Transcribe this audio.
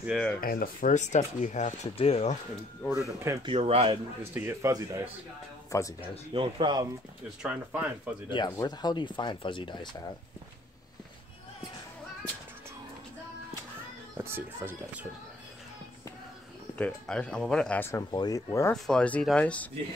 Yeah. And the first step you have to do in order to pimp your ride is to get fuzzy dice. Fuzzy dice. The only problem is trying to find fuzzy dice. Yeah, where the hell do you find fuzzy dice at? Let's see, fuzzy dice. Dude, I'm about to ask an employee, where are fuzzy dice? Yeah.